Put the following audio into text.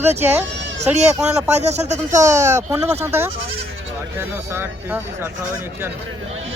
दुधाची आहे, सडी आहे. कोणाला पाहिजे असेल तर तुमचा फोन नंबर सांगता का? 9860335891.